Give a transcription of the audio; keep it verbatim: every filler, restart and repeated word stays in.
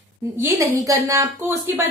ये नहीं करना आपको। उसके बाद।